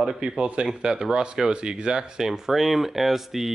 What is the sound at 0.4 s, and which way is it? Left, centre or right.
Speech, right.